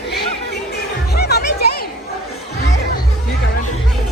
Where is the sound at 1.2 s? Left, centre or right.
Left.